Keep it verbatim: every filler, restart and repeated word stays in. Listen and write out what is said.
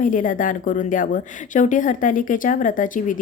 महिलेला दान करून द्यावं. शेवटी हरतालिकेच्या व्रताची विधी.